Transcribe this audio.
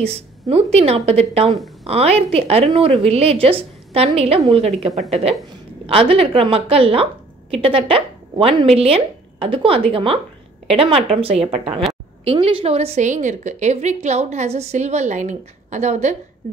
140 down, 1600 villages தண்ணியில் மூழ்கடிக்கப்பட்டது. அதில் இருக்கிற மக்கள்லாம் கிட்டத்தட்ட 1 மில்லியன் அதுக்கும் அதிகமாக இடமாற்றம் செய்யப்பட்டாங்க. இங்கிலீஷில் ஒரு சேயிங் இருக்குது, every cloud has a silver lining. அதாவது